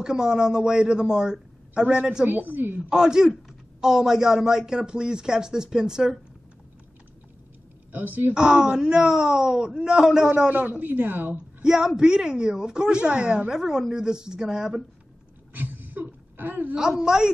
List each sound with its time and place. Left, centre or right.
0.0 s a woman's voice: centre
2.2 s a woman's voice: right
2.9 s a woman's voice: centre
7.9 s a woman's voice: right
8.4 s a woman's voice: centre
10.5 s a woman's voice: right
11.6 s a man's voice: centre
15.5 s a sound: right
16.7 s a woman's voice: centre